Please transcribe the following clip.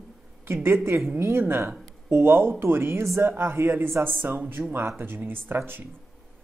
que determina ou autoriza a realização de um ato administrativo.